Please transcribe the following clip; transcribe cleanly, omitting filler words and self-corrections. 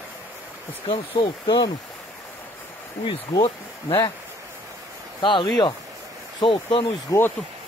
Os canos soltando o esgoto, né? Tá ali, ó, soltando o esgoto.